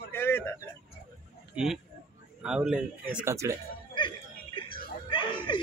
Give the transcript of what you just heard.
ఆవులే వేసుకొచ్చుడే.